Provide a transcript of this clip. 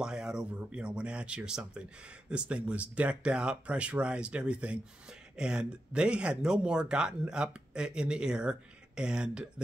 Fly out over, Wenatchee or something. This thing was decked out, pressurized, everything. And they had no more gotten up in the air, and